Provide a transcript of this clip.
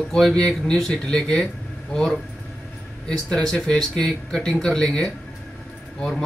कोई भी एक न्यू शीट लेके और इस तरह से फेस की कटिंग कर लेंगे और।